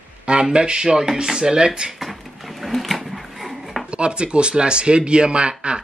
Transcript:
And make sure you select optical slash HDMI ARC.